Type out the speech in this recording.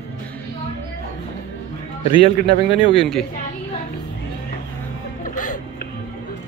Real kidnapping तो नहीं होगी उनकी?